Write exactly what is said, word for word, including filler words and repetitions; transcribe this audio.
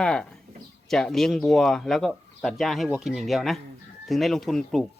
จะเลี้ยงวัวแล้วก็ตัดหญ้าให้วัวกินอย่างเดียวนะ ถึงได้ลงทุนปลูก